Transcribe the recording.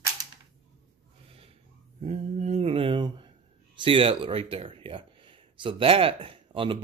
I don't know. See that right there? Yeah. So that on the